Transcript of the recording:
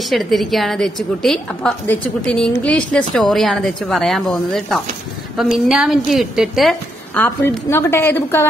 എടുത്തിരിക്കുകയാണ് ദച്ചുകുട്ടി. അപ്പൊ ദച്ചുകുട്ടി ഇനി ഇംഗ്ലീഷിലെ സ്റ്റോറിയാണ് ദച്ചു പറയാൻ പോകുന്നത് കേട്ടോ. അപ്പൊ മിന്നാമിറ്റി ഇട്ടിട്ട് ആപ്പിൾ നോക്കട്ടെ, ഏത് ബുക്കാ?